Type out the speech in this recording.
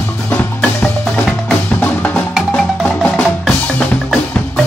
(no speech)